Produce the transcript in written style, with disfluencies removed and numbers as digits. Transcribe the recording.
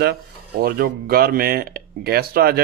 और जो घर में गेस्ट आ जाए।